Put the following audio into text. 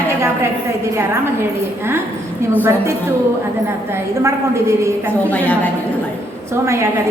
ಗಾಬರಿ ಆಗ್ತಾ ಇದ್ದೀರಿ? ಆರಾಮಾಗಿ ಹೇಳಿ. ನಿಮಗೆ ಬರ್ತಿತ್ತು, ಅದನ್ನು ಇದು ಮಾಡ್ಕೊಂಡಿದ್ದೀರಿ. ಸೋಮಯಾಗಾದಿಗಳು ಮಾಡಿ. ಸೋಮಯಾಗಾದಿ.